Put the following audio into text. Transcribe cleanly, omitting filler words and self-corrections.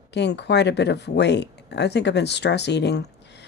Gained quite a bit of weight. I think I've been stress eating.